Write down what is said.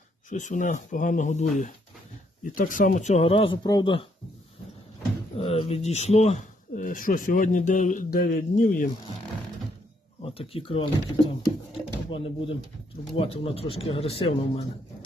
Щось вона погано годує. І так само цього разу, правда, відійшло. Що сьогодні 9 днів їм. Отакі кролики там. Або не будемо турбувати, вона трошки агресивна в мене.